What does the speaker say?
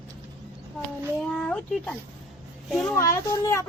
અલે આવું થયું તાન. પેલો આયો તો લે.